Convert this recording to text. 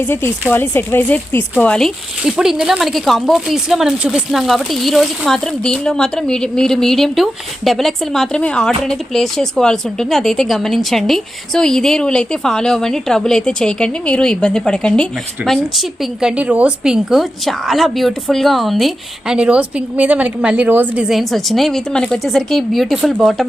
Yj తీసుకోవాలి, set yj తీసుకోవాలి. ఇప్పుడు ఇందులో మనకి కాంబో పీస్లో మనం చూపిస్తున్నాం కాబట్టి ఈ రోజుకి మాత్రం దీనిలో మాత్రం మీరు medium to XXL మాత్రమే ఆర్డర్ అనేది ప్లేస్ చేసుకోవాల్సి ఉంటుంది. అదైతే గమనించండి. సో ఇదే రూల్ అయితే ఫాలో అవ్వండి, ట్రబుల్ అయితే చేయకండి, మీరు ఇబ్బంది పడకండి. Next. మంచి పింక్ అండి, రోజ్ పింక్, చాలా బ్యూటిఫుల్గా ఉంది. And rose pink మీద మనకి మళ్ళీ రోజ్ డిజైన్స్ వచ్చినాయి. విత్ మనకి వచ్చేసరికి బ్యూటిఫుల్ బాటమ్.